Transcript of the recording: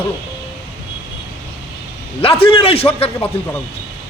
হলো। লাথি মেরে এই সরকারকে বাতিল করা উচিত।